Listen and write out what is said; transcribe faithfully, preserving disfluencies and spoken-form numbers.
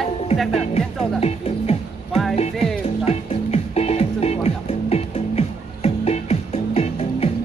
这样的间奏的，five six，来，这就完了。